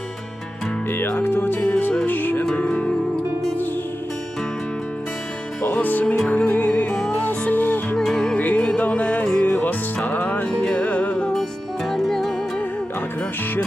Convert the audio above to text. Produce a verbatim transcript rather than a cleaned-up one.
Як тоді защемить, посміхнись ти до неї востаннє, а краще.